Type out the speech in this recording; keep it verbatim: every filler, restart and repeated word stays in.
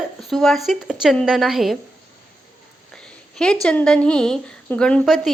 सुवासित चंदन आहे. हे चंदन ही गणपती.